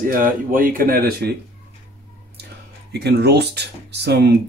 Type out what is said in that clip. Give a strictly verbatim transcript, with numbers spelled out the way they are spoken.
Uh, what you can add actually, you can roast some.